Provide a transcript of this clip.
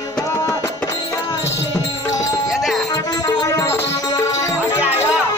எதை? அநியாயம்.